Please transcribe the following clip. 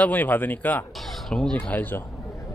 분이 받으니까 르몽진 가야죠.